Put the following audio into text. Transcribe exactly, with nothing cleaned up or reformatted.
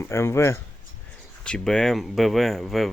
М В чи Б М, Б В, В.